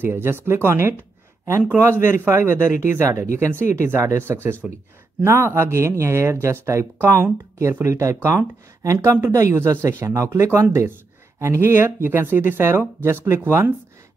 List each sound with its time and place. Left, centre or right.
0.0 s speech: right
7.8 s speech: right
9.6 s speech: right